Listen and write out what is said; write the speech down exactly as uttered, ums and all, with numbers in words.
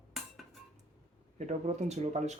এটাও পুরাতন ছিল, পালিশ।